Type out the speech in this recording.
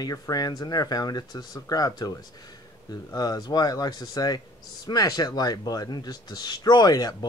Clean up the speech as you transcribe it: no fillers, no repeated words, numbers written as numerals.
Your friends and their family to subscribe to us. As Wyatt likes to say, smash that like button. Just destroy that button.